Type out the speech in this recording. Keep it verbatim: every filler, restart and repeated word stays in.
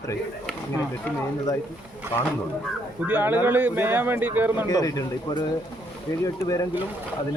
ഇങ്ങനെ കെട്ടി മേയുന്നതായിട്ട് കാണുന്നുള്ളൂ. പുതിയ ആളുകൾ മേയാൻ വേണ്ടി കയറുന്നുണ്ടോ? കയറിയിട്ടുണ്ട്. ഇപ്പോൾ ഒരു ഏഴ് എട്ട് പേരെങ്കിലും അതിന്.